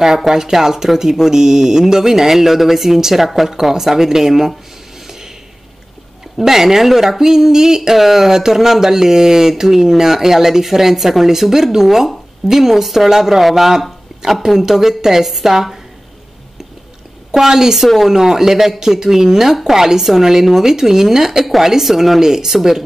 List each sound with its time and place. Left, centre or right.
0.3 s speech: centre
6.3 s speech: centre
17.4 s speech: centre
17.8 s speech: centre
18.1 s speech: centre
22.2 s speech: centre